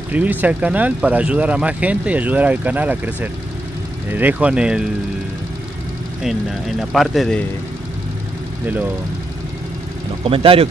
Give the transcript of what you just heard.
Suscribirse al canal para ayudar a más gente y ayudar al canal a crecer. Dejo en la parte de los comentarios.